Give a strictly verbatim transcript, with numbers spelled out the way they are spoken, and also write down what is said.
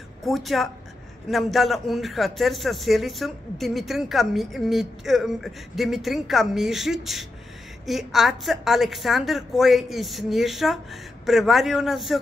Kuća nam dala U N H C R sa selicom Dimitrinka, Mi, Mi, Dimitrinka Mišić i Aca Aleksandar koji je iz Niša prevario nas za